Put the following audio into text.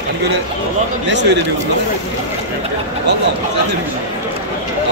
Hani böyle ne söyleniyor bunlara? Vallahi sen de mi bilmiyorsun?